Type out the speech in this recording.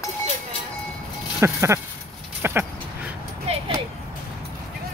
T-shirt, man. Hey, hey.